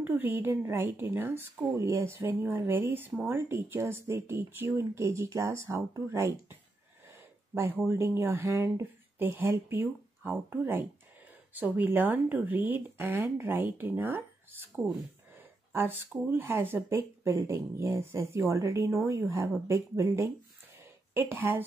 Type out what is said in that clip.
To read and write in our school. Yes, when you are very small, teachers, they teach you in KG class how to write. By holding your hand, they help you how to write. So we learn to read and write in our school. Our school has a big building. Yes, as you already know, you have a big building. It has